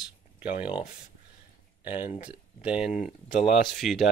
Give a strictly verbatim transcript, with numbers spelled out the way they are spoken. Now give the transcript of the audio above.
Going off. And then the last few days.